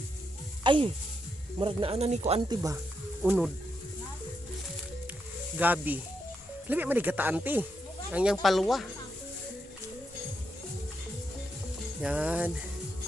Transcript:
Ay, murag na ana ni ko auntie ba? Unod. Gabi. Lami man ni gata auntie. Ang yang palwa. Yan.